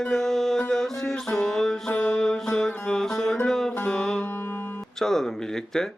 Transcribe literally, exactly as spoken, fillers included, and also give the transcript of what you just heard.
La, la, si, sol, sol, sol, fa, sol, la, fa. Çalalım birlikte.